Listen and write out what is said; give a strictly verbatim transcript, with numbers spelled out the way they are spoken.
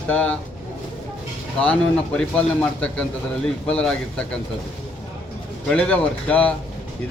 ಕಾನೂನನ್ನ ಪರಿಪಾಲನೆ ಮಾಡ್ತಕ್ಕಂಥದ್ರಲ್ಲಿ ವಿಫಲರಾಗಿರ್ತಕ್ಕಂಥದ್ದು. ಕಳೆದ ವರ್ಷ.